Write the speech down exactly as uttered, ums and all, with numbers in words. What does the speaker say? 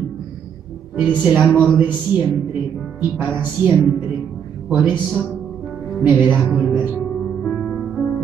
Eres el amor de siempre y para siempre, por eso me verás volver.